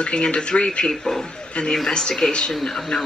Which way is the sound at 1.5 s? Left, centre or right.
Left.